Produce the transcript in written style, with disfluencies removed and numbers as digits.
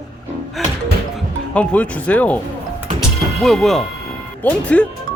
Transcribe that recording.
한번 보여주세요. 뭐야, 뭐야? 번트?